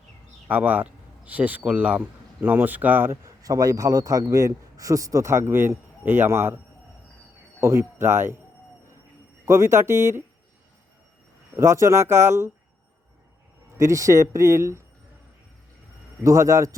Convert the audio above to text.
আবার শেষ করলাম। নমস্কার, সবাই ভালো থাকবেন, সুস্থ থাকবেন, এই আমার অভিপ্রায়। কবিতাটির রচনাকাল 30শে এপ্রিল 2000।